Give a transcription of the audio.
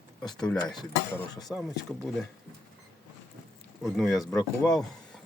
Оставляй собі, хороша самочка буде. Одну я збракував.